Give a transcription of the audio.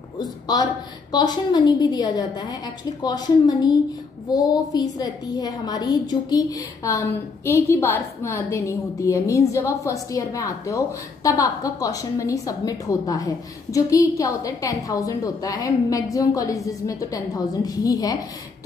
और caution money भी दिया जाता है। Actually caution money वो फीस रहती है हमारी जो कि एक ही बार देनी होती है। मीन्स जब आप फर्स्ट ईयर में आते हो तब आपका caution money submit होता है, जो कि क्या होता है 10,000 होता है। मैक्सिमम कॉलेजेस में तो 10,000 ही है।